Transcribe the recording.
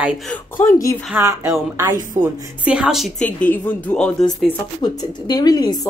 Can't give her iPhone. See how she take they even do all those things. Some people, they really insult.